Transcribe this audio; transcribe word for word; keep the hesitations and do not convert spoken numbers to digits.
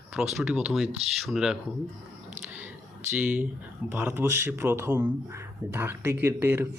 প্রশ্নটি প্রথমে শুনে রাখো যে ভারতবর্ষে প্রথম ডাক টিকিটের।